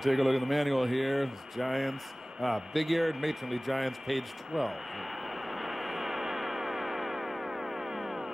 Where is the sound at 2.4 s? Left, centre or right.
Centre.